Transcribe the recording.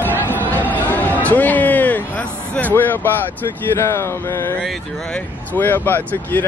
Twin, 12 bot took you down, man. Crazy, right? 12 bot took you down.